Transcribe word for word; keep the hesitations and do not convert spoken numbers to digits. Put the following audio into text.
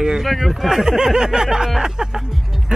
Nigga, fuck.